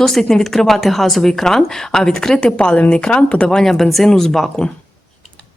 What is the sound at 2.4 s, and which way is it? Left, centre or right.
Speech, left.